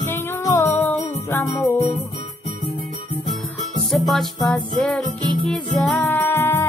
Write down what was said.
Tem um outro amor. Você pode fazer o que quiser.